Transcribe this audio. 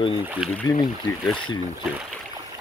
Зелененькие, любименькие, красивенькие.